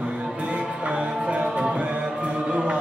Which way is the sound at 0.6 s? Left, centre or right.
Right.